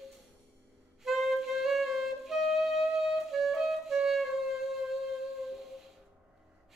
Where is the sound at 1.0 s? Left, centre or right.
Centre.